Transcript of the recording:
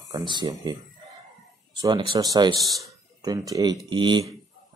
Kan siam hi. Chuan exercise 28E.